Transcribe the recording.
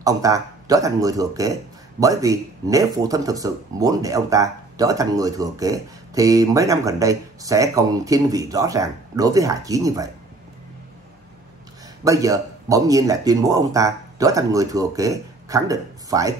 Ông ta trở thành người thừa kế, bởi vì nếu phụ thân thực sự muốn để ông ta trở thành người thừa kế thì mấy năm gần đây sẽ không thiên vị rõ ràng đối với Hạ Chí như vậy. Bây giờ bỗng nhiên lại tuyên bố ông ta trở thành người thừa kế, khẳng định phải.